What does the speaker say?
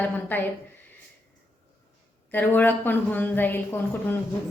म्हणतायत, तर ओळख पण होऊन जाईल कोण कुठून.